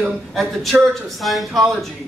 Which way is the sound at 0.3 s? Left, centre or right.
Centre.